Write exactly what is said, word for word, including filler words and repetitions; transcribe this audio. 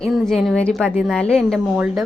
ഇന്ന് ജനുവരി പതിനാല് എന്റെ മോളുടെ.